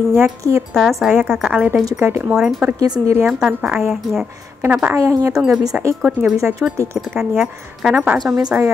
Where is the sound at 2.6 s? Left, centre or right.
Right.